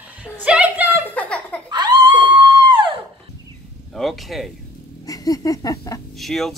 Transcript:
Jacob! Ah! Okay. Shields.